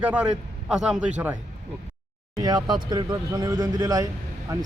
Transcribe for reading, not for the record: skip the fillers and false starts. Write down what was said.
करणार आहेत असा आमचा इशारा आहे. मी आताच कलेक्टर ऑफिसला निवेदन दिलेलं आहे आणि.